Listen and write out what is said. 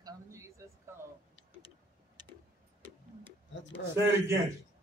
Come, Jesus, come. That's where Say it again.